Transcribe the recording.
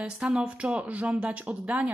Stanowczo żądać oddania.